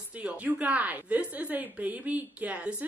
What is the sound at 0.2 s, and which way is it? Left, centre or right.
A woman's voice, centre.